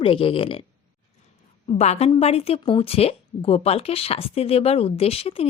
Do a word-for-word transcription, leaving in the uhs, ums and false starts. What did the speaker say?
রেগে গেলেন। বাগান বাড়িতে পৌঁছে গোপালকে শাস্তি দেবার উদ্দেশ্যে তিনি।